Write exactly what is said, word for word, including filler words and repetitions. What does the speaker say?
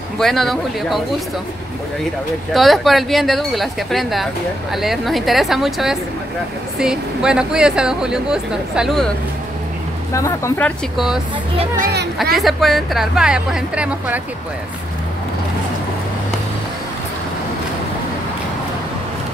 Bueno, don Julio, con gusto. Voy a ir a ver. Todo es por el bien de Douglas, que aprenda a leer. Nos interesa mucho eso. Sí, bueno, cuídese, don Julio, un gusto. Saludos. Vamos a comprar, chicos. Aquí se puede entrar. Aquí se puede entrar. Vaya, pues entremos por aquí, pues.